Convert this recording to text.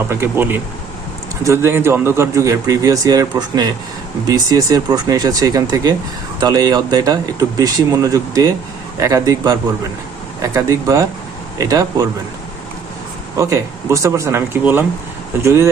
আপনাকে বলি, যদি দেখেন যে অন্ধকার যুগের প্রিভিয়াস ইয়ারের প্রশ্নে বিসিএস এর প্রশ্ন এসেছে এখান থেকে, তাহলে এই অধ্যায়টা একটু বেশি মনোযোগ দিয়ে একাধিকবার পড়বেন, একাধিকবার এটা পড়বেন। ওকে, বুঝতে পারছেন আমি কি বললাম? যদি